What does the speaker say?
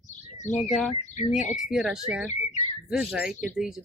Noga nie otwiera się wyżej, kiedy idzie.